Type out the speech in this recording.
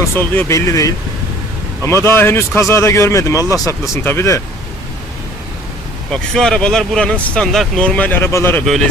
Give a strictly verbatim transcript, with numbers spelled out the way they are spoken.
Solluyor belli değil. Ama daha henüz kazada görmedim. Allah saklasın tabi de. Bak şu arabalar buranın standart normal arabaları böyle.